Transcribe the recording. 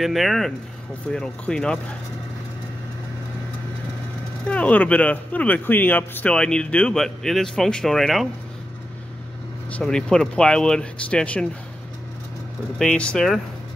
In there, and hopefully it'll clean up. Yeah, a little bit of cleaning up still I need to do, but it is functional right now. Somebody put a plywood extension for the base there.